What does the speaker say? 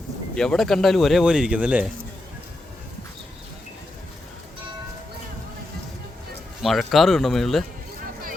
എവിടെ കണ്ടാലും ഒരേപോലെ ഇരിക്കുന്നല്ലേ. മഴക്കാറ് കണ്ടോ മേളിൽ?